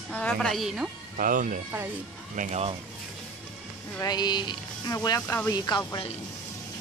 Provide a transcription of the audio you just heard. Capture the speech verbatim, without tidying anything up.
Ahora para allí, ¿no? ¿Para dónde? Para allí. Venga, vamos. Por ahí me huele a bollicao por allí.